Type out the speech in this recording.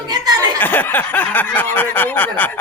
ન આવડે તો શું કરે?